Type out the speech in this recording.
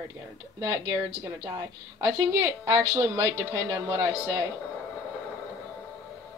That Ghared's gonna die. I think it actually might depend on what I say.